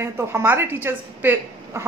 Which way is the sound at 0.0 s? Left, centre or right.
Right.